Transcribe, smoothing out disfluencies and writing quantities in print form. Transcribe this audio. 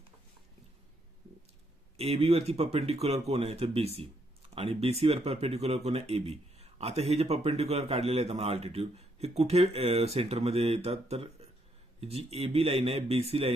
AB वरती perpendicular कोण आहे? तर BC. आणि BC वर परपेंडिक्युलर कोण आहे? AB. आता हे जे परपेंडिक्युलर काढलेले आहेत आपण अल्टिट्यूड, हे कुठे सेंटरमध्ये येतात? तर जी AB line आहे, BC line.